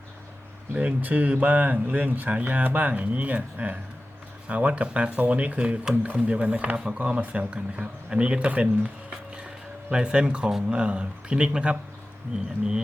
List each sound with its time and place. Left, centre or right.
0.7 s speech: right